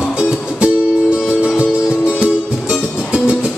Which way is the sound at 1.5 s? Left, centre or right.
Centre.